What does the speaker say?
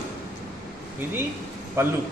ఇది పళ్ళు.